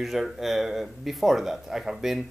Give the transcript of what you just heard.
user before that. I have been